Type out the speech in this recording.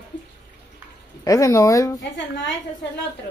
Ese no es. Ese no es, es el otro.